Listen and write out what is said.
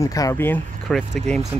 In the Caribbean, Carifta Games and